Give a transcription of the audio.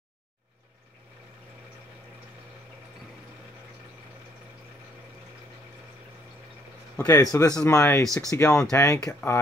Okay, so this is my 60-gallon tank.